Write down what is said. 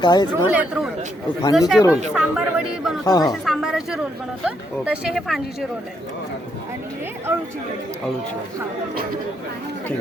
काय आहे? रोल आहेत, रोल. फांजीचे रोल. सांबार वडी बनवतो, तसे सांबाराचे रोल बनवतो, तसे हे फांजीचे रोल आहेत आणि हे अळूची वडी. अळूची. हा.